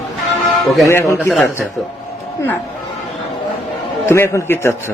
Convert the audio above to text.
তুমি এখন কি চাচ্ছ? না। তুমি এখন কি চাচ্ছ?